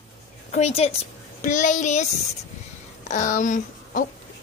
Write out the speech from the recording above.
Created playlist. Oh.